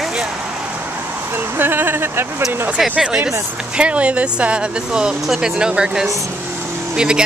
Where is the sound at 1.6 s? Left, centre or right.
Right.